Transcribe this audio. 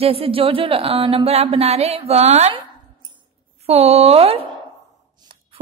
जैसे जो जो नंबर आप बना रहे हैं 1 4।